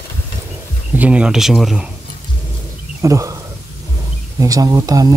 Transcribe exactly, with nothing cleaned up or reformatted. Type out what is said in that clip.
Begini kalau di sumur. Aduh, ini kesangkutannya.